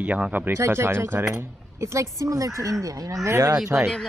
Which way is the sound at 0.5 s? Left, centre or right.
Right.